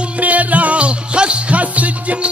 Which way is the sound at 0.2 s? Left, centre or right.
Right.